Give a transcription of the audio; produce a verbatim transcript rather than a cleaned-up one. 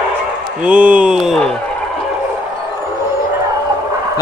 Uh.